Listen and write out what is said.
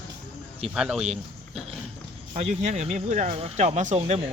สิผัดเอาเอง เอาอยู่เฮียนก็มีผู้เจ้ามาส่งได้หมู